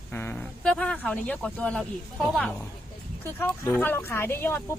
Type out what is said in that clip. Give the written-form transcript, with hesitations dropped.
เสื้อผ้าเขาเนี่ยเยอะกว่าตัวเราอีก เพราะว่า คือเขาขาย ดู ถ้าเราขายได้ยอดปุ๊บ